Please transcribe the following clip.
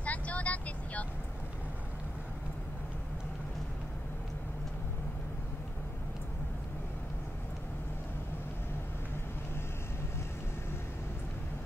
さん冗談ですよ。